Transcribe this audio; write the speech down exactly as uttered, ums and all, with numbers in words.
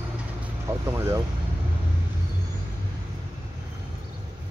Olha o tamanho dela.